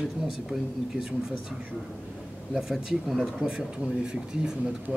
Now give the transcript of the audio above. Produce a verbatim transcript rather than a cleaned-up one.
Honnêtement, c'est pas une question de fatigue. Je... La fatigue, on a de quoi faire tourner l'effectif, on a de quoi.